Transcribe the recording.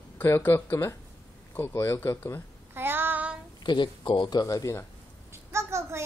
佢有腳嘅咩？個個有腳嘅咩？係啊。佢隻個腳喺邊啊？不過佢。